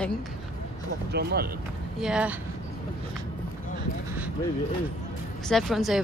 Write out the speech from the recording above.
Think. What, for John Lennon? Yeah. Maybe it is. Because everyone's over.